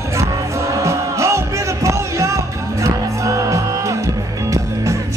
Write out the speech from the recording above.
后面的朋友。